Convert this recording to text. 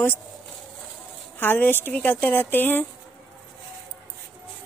Harvest भी करते रहते हैं।